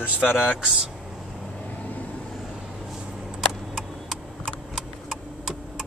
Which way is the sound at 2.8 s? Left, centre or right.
Centre.